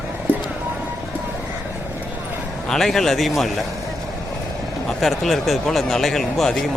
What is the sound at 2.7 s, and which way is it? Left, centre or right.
Speech, centre.